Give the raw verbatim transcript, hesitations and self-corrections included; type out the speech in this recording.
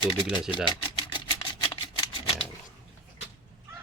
Tubig lang sila. Ayan.